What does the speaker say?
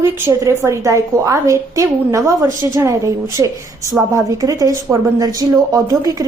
ક્ષેત્રે ફરી દાયકો આવે તેવું નવા વર્ષે જણાઈ રહ્યું છે. સ્વાભાવિક રીતે જ પોરબંદર જિલ્લો ઔદ્યોગિક.